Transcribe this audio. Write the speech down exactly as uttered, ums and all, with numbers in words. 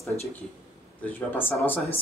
Bastante aqui. Então a gente vai passar a nossa receita.